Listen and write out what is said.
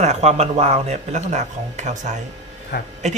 ณะความมันวาวเนี่ยเป็นลักษณะของแคลไซต์ ครับ ไอ้ที่